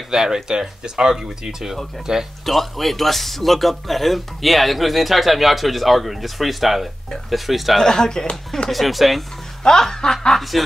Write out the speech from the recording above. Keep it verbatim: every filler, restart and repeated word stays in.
That right there. Just argue with you two. Okay. Okay. Do I, wait, do I look up at him? Yeah, the entire time y'all two are just arguing. Just freestyle it. Yeah. Just freestyle it. Okay. You see what I'm saying? You see what